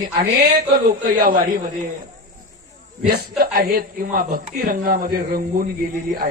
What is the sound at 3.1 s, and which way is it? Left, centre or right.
A man's voice, right.